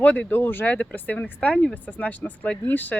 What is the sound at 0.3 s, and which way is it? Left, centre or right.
Speech, left.